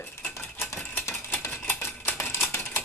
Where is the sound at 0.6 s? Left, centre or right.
Left.